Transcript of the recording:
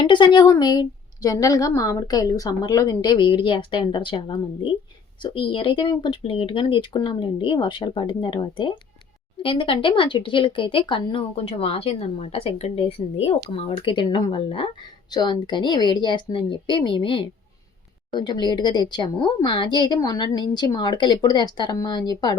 అంటే సంధ్య home made. జనరల్గా మామిడికాయలు సమ్మర్లో తింటే వేడి చేస్తాయి అంటారు చాలామంది. సో ఈ ఇయర్ అయితే మేము కొంచెం లేట్గానే తెచ్చుకున్నాంలేండి, వర్షాలు పడిన తర్వాతే. ఎందుకంటే మా చిట్టు చిలుకైతే కన్ను కొంచెం వాసిందనమాట, సెగ్గడ్డేసింది ఒక మామిడికాయ తినడం వల్ల. సో అందుకని వేడి చేస్తుందని చెప్పి మేమే కొంచెం లేట్గా తెచ్చాము. మా ఆద్య అయితే మొన్నటి నుంచి మామిడికాయలు ఎప్పుడు తెస్తారమ్మా అని చెప్పి.